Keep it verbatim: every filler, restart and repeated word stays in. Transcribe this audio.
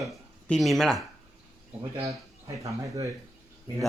พี่มีไหมล่ะ ผมก็จะให้ทำให้ด้วยมีไหม